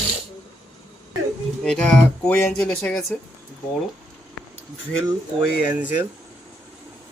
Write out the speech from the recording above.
এটা কই অ্যাঞ্জেল এসে গেছে, বড় ভেল কই অ্যাঞ্জেল।